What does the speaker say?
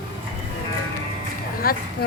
आज.